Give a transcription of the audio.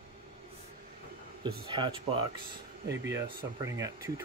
This is Hatchbox ABS. I'm printing at